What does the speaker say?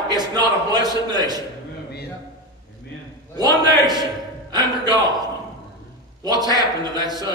It's not a blessed nation. Amen. One nation under God. What's happened to that subject?